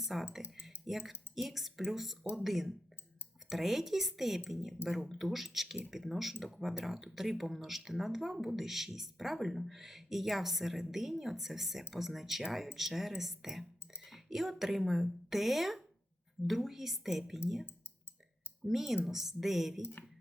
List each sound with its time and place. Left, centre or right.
0.0 s speech: centre
0.6 s a sound: centre
1.4 s speech: centre
18.7 s speech: centre
19.8 s speech: left